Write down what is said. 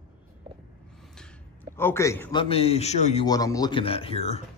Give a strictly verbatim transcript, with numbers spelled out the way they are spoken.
Okay, let me show you what I'm looking at here.